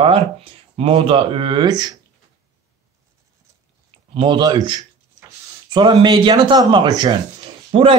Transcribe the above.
Moda 3. Moda 3. Sonra medianı tapmaq üçün bu.